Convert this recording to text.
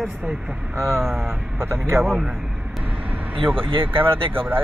पता नहीं क्या बोल रहे हैं। ये कैमरा देख घबरा।